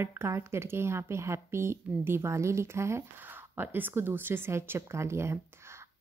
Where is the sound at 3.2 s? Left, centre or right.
Right.